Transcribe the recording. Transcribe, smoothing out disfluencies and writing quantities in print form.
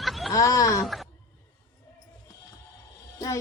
Ah.